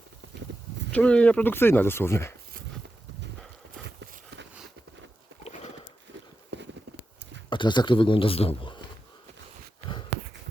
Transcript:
Czyli linia produkcyjna dosłownie. A teraz tak to wygląda z dołu.